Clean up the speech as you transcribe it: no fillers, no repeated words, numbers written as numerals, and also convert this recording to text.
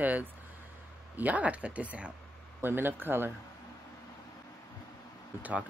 Because y'all got to cut this out. Women of color. I'm talking.